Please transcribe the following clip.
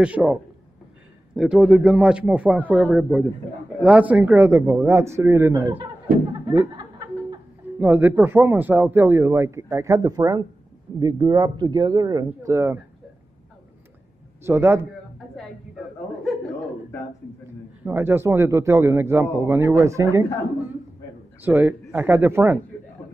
Show. It would have been much more fun for everybody. That's incredible. That's really nice. No, the performance, I'll tell you, like, I had a friend, we grew up together, and so that... I tagged you though. Oh, no, that's in 2019. No, I just wanted to tell you an example. When you were singing, so I had a friend.